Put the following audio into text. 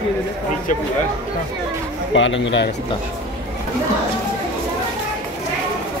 नीचे पूरा पालंगरा रास्ता।